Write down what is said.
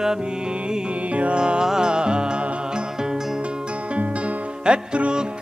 Mia. E trucca.